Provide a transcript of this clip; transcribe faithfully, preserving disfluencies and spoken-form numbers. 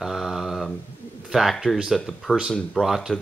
um, factors that the person brought to